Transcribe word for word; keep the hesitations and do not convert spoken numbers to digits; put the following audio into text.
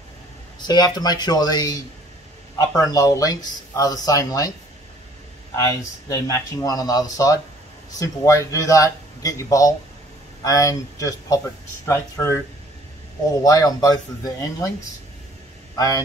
So you have to make sure the upper and lower links are the same length as they're matching one on the other side. Simple way to do that, get your bolt and just pop it straight through all the way on both of the end links. And